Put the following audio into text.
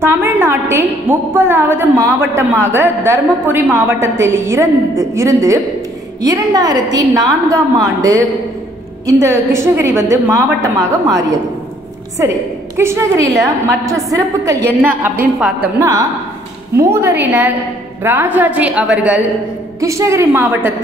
தமிழ்நாட்டின் 30வது மாவட்டமாக தர்மபுரி மாவட்டத்தில் இருந்து 2004ஆம் ஆண்டு இந்த கிருஷ்ணகிரி மாவட்டமாக மாறியது. சரி, கிருஷ்ணகிரியில் மற்ற சிறப்புகள் என்ன அப்படின்னு பார்த்தோம்னா, மூதறிஞர் ராஜாஜி அவர்கள் கிருஷ்ணகிரி மாவட்டத்தில்.